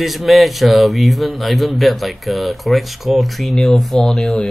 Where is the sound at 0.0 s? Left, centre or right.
Centre.